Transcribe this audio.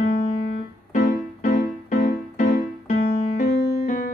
(no speech)